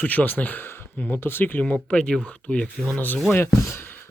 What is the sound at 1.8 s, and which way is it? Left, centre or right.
Speech, centre.